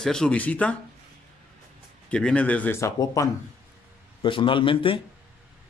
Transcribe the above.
Su visita, que viene desde Zapopan personalmente.